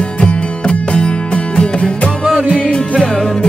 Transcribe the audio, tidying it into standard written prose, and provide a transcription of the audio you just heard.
Can nobody tell me?